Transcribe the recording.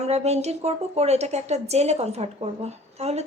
আমরা মেনটেন করব, করে এটাকে একটা জেলে কনভার্ট করব। তাহলে।